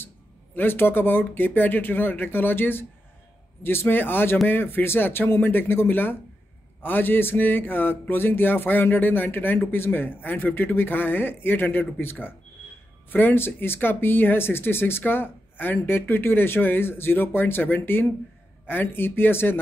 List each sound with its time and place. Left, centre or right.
0.6 s speech: left